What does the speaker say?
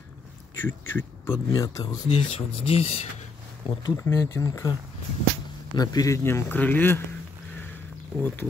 Чуть-чуть подмято вот здесь, вот здесь. Вот тут мятинка. На переднем крыле. Вот.